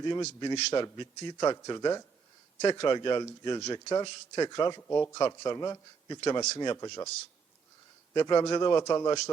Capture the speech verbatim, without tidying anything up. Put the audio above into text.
Dediğimiz binişler bittiği takdirde tekrar gel, gelecekler, tekrar o kartlarını yüklemesini yapacağız. Depremzede vatandaşlar.